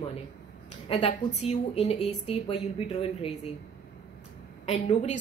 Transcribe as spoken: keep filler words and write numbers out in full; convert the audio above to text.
Money. And that puts you in a state where you'll be driven crazy. And nobody's